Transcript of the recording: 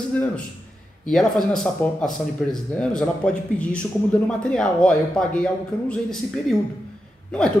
E danos. E ela fazendo essa ação de perdas e danos, ela pode pedir isso como dano material. Ó, eu paguei algo que eu não usei nesse período. Não é todo